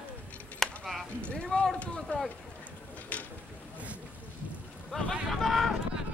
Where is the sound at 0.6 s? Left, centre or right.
Centre.